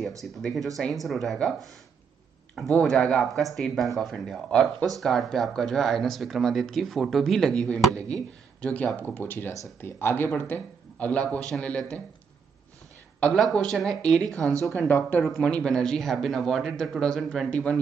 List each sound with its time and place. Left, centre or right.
0.2 s speech: centre
2.8 s speech: centre; by 10.5 s left
10.5 s speech: left
11.5 s speech: centre
13.6 s speech: centre
14.5 s speech: right
14.8 s speech: left
15.4 s speech: centre
17.5 s speech: centre